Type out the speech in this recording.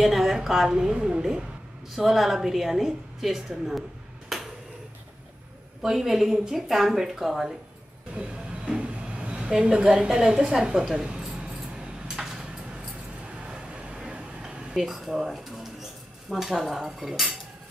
Nagar colony నుండి సోలాల బిర్యానీ చేస్తున్నాను. పొయ్యి వెలిగించి ప్యాన్ పెట్టుకోవాలి. 2 గరిటెలు అయితే సరిపోతుంది. వేసుకోవాలి మసాలా ఆకులు.